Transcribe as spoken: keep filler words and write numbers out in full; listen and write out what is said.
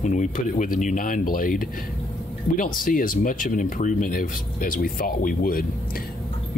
When we put it with the new nine blade, we don't see as much of an improvement as, as we thought we would.